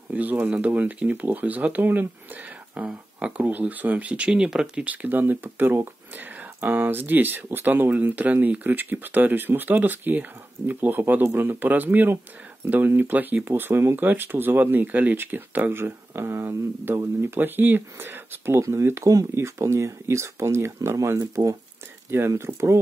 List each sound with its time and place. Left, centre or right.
0.1 s speech: right
3.4 s speech: right
4.8 s speech: right
22.3 s speech: right